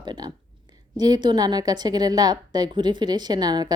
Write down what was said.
না। যেহেতু নানার কাছে গেলে লাভ, তাই ঘুরে ফিরে সে নানার।